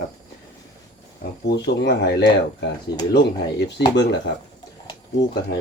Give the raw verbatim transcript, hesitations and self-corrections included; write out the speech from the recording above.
เอาปูส่งมาให้แล้วก็สิได้ลงให้ FC เบิ่งแหละครับ ปูก็ให้